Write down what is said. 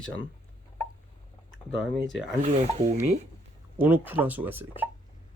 그 다음에 이제 안전용 도우미 on off를 할 수가 있어요. 이렇게.